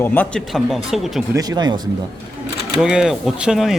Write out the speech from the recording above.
맛집 탐방 서구청 구내식당에 왔습니다. 요게 5,000원이.